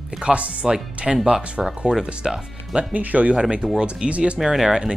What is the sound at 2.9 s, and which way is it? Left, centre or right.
Speech, right.